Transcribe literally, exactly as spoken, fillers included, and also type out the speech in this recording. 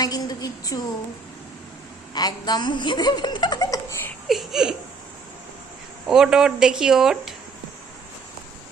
কিন্তু কিচ্ছু একদম মুখে দেবে না। ওট ওট দেখি ওট।